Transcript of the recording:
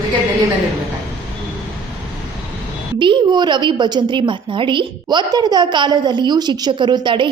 ಡೆಲ್ಲಿನಲ್ಲಿರ್ಬೇಕಾಗಿತ್ತು. BEO Ravi Bhajantri ಮಾತನಾಡಿ, ಒತ್ತಡದ ಕಾಲದಲ್ಲಿಯೂ ಶಿಕ್ಷಕರು ತಡೆ.